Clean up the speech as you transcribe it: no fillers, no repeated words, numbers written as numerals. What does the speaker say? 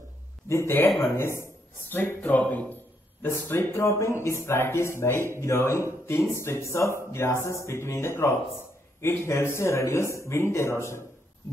The third one is strip cropping. The strip cropping is practiced by growing thin strips of grasses between the crops. It helps to reduce wind erosion.